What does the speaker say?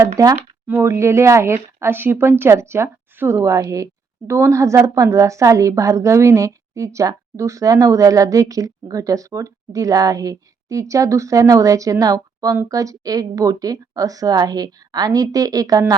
सध्या मोडलेले आहेत अशी पण चर्चा सुरू आहे. 2015 साली भार्गवीने तिच्या दुसऱ्या नवऱ्याला देखील घटस्फोट दिला आहे. तिच्या दुसऱ्या नवऱ्याचे नाव पंकज एकबोटे असं आहे आणि ते एका.